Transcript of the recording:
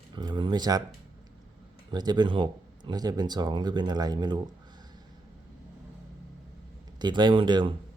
มันไม่ชัด หรือจะเป็น6หรือจะเป็น2หรือเป็นอะไรไม่รู้ ติดไว้เหมือนเดิม